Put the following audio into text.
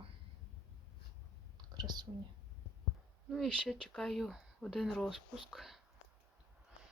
Красуня. Ну і ще чекаю один розпуск.